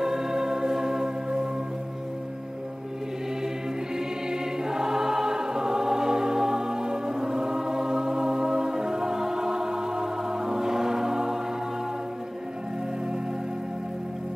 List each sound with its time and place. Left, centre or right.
0.0 s music: centre
3.9 s choir: right